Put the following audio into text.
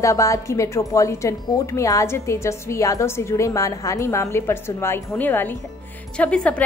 अहमदाबाद की metropolitan court में आज तेजस्वी यादव से जुड़े मानहानि मामले पर सुनवाई होने वाली है। 26 अप्रैल।